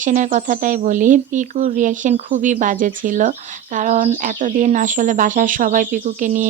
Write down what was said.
রিয়াকশনের কথাটাই বলি, পিকুর রিয়াকশন খুবই বাজে ছিল, কারণ এতদিন আসলে বাসার সবাই পিকুকে নিয়ে